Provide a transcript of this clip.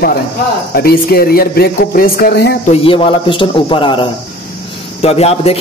पा रहे हैं। अभी इसके रियर ब्रेक को प्रेस कर रहे हैं तो ये वाला पिस्टन ऊपर आ रहा है। तो अभी आप देखें।